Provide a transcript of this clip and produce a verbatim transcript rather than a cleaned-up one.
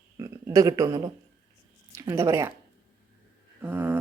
ഇത് കിട്ടുന്നുള്ളൂ, എന്താ പറയുക.